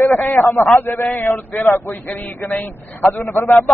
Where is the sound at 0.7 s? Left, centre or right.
Left.